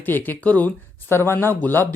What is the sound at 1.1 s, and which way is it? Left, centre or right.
Speech, left.